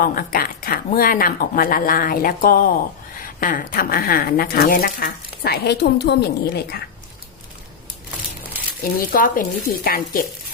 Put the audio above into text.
องอากาศค่ะ เมื่อนำออกมาละลายแล้วก็ ทำอาหารนะคะเนี่ยนะคะ ใส่ให้ท่วมๆอย่างนี้เลยค่ะ อันนี้ก็เป็นวิธีการเก็บ